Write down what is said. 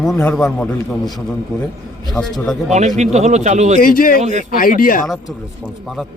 Diamond Harbour মডেলকে অনুসরণ করে স্বাস্থ্যটাকে অনেকদিন তো হলো চালু হয়েছে, এই যে আইডিয়া, মারাত্মক রেসপন্স, মারাত্মক।